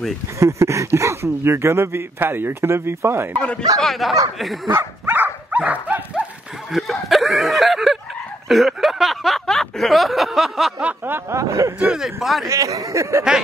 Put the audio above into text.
Wait. You're going to be, Patty, you're going to be fine. I'm going to be fine. Dude, they bought it. Hey.